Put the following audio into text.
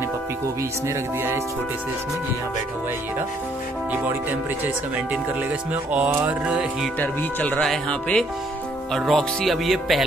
पप्पी को भी इसमें रख दिया है, इस छोटे से इसमें, ये यहाँ बैठा हुआ है, ये रहा। ये बॉडी टेम्परेचर इसका मेंटेन कर लेगा इसमें। और हीटर भी चल रहा है यहाँ पे। और रॉक्सी अब ये पहला।